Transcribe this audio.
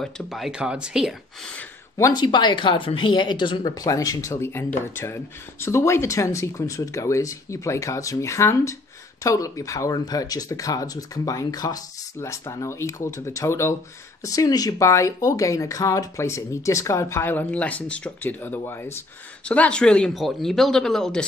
To buy cards here. Once you buy a card from here, it doesn't replenish until the end of the turn. So the way the turn sequence would go is you play cards from your hand, total up your power and purchase the cards with combined costs less than or equal to the total. As soon as you buy or gain a card, place it in your discard pile unless instructed otherwise. So that's really important. You build up a little discard.